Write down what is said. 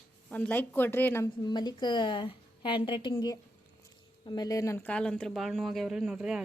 ಒಂದು ಲೈಕ್ ಕೊಡ್ರಿ ನಮ್ಮ ಮಲಿಕ ಹ್ಯಾಂಡ್ ರೈಟಿಂಗ್ಗೆ. ಆಮೇಲೆ ನನ್ನ ಕಾಲಂತೂ ಭಾಳ ನೋವಾಗ್ಯಾವ್ರಿ ನೋಡ್ರಿ.